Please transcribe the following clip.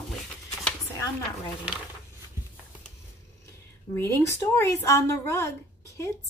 We? Say, I'm not ready. Reading stories on the rug. Kids.